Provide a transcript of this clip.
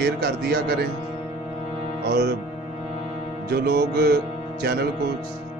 Share कर दिया करें और जो लोग चैनल को।